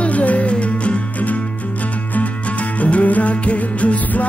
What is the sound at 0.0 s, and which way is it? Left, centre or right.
Music, left.